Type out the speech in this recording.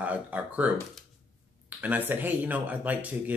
our crew. And I said, hey, you know, I'd like to